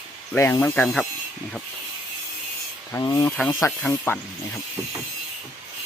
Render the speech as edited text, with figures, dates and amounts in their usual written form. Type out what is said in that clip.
แรงเหมือนกันครับนะครับ ทั้งซักทั้งปั่นนะครับ